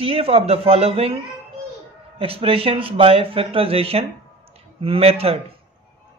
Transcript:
Of the following expressions by factorization method.